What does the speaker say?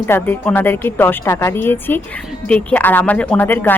ওনাদেরকে 10 টাকা দিয়েছি দেখে। আর আমাদের ওনাদের গান।